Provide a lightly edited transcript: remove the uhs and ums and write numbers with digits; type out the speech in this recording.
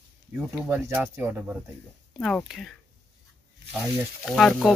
ಯೂಟ್ಯೂಬಲ್ಲಿ ಜಾಸ್ತಿ ಆರ್ಡರ್ ಬರುತ್ತೆ ಇದು. ಓಕೆ. ಹೈಯೆಸ್ಟ್. ಆರ್ಕೋ.